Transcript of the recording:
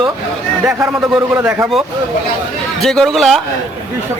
দেখার মতো গরুগুলো দেখাবো, যে গরুগুলা।